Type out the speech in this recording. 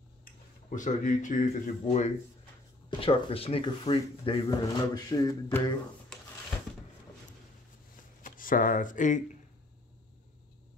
What's up, YouTube? It's your boy Chuck the Sneaker Freak, debuting another shoe today. Size 8.